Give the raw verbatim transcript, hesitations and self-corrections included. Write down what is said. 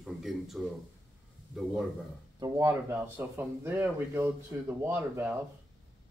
From getting to the water valve. The water valve. So from there we go to the water valve.